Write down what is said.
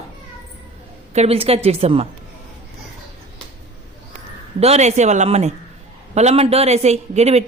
ఇక్కడ పిలుచుకొచ్చి ఇడ్సమ్మ. డోర్ వేసే వాళ్ళమ్మని డోర్ వేసేయి, గడి పెట్టి.